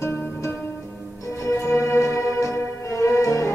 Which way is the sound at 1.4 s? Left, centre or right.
Left.